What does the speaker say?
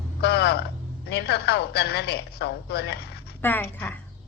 ก็เน้นเท่าๆกันนั่นแหละสองตัวเนี่ย ได้ค่ะ